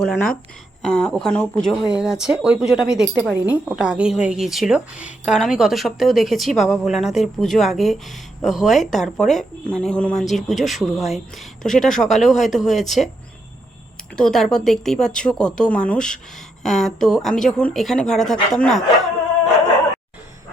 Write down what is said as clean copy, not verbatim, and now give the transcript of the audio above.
ভোলানাথ, ওখানেও পুজো হয়ে গেছে। ওই পুজোটা আমি দেখতে পারিনি, ওটা আগেই হয়ে গিয়েছিল। কারণ আমি গত সপ্তাহেও দেখেছি বাবা ভোলানাথের পুজো আগে হয়, তারপরে মানে হনুমানজির পুজো শুরু হয়। তো সেটা সকালেও হয়তো হয়েছে। তো তারপর দেখতেই পাচ্ছ কত মানুষ। তো আমি যখন এখানে ভাড়া থাকতাম না।